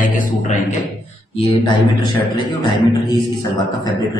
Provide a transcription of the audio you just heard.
के सूट रहेंगे। ये 2.5 मीटर शर्ट रहेगी और 2.5 मीटर ही इसकी सलवार का फैब्रिक।